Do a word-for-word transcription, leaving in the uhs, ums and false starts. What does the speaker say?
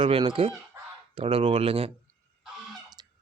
எனக்கு தொடர்பு கொள்ளுங்கள்.